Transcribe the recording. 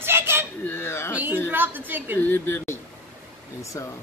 Chicken! Yeah. He ain't dropped the chicken. He didn't. And so.